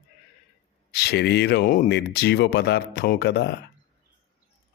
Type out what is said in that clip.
శరీరం నిర్జీవ పదార్థం కదా.